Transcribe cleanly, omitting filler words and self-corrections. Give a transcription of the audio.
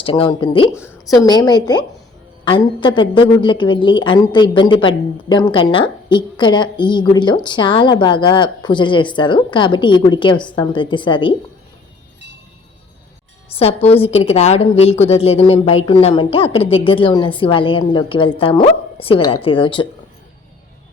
కష్టంగా ఉంటుంది. సో మేమైతే అంత పెద్ద గుడిలోకి వెళ్ళి అంత ఇబ్బంది పడడం కన్నా ఇక్కడ ఈ గుడిలో చాలా బాగా పూజలు చేస్తారు కాబట్టి ఈ గుడికే వస్తాం ప్రతిసారి. సపోజ్ ఇక్కడికి రావడం వీలు కుదరలేదు, మేము బయట ఉన్నామంటే అక్కడ దగ్గరలో ఉన్న శివాలయంలోకి వెళ్తాము శివరాత్రి రోజు.